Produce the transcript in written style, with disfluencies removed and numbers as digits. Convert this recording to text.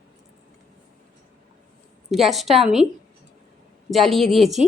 গ্যাসটা আমি জ্বালিয়ে দিয়েছি।